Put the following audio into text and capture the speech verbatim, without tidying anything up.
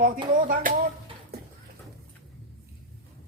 ออกที่โลทางออก